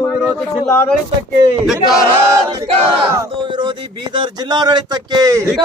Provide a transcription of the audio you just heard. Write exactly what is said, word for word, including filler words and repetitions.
ವಿರೋಧಿ ಜಿಲ್ಲಾಡಳಿತಕ್ಕೆ, ಹಿಂದೂ ವಿರೋಧಿ ಬೀದರ್ ಜಿಲ್ಲಾಡಳಿತಕ್ಕೆ.